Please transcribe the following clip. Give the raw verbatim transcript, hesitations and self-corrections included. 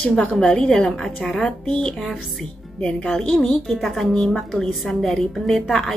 Jumpa kembali dalam acara T F C. Dan kali ini kita akan nyimak tulisan dari Pendeta.